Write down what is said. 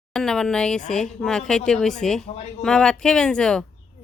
রান্না বান্না হয়ে গেছে, মা খাইতে বইছে। মা ভাত খাইবেন তো?